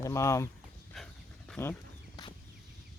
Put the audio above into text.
Ma'am.